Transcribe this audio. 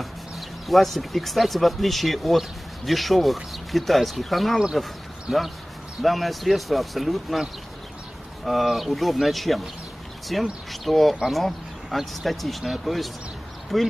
Пластик. И, кстати, в отличие от дешевых китайских аналогов, да, данное средство абсолютно удобное чем? Тем, что оно антистатичное, то есть пыль.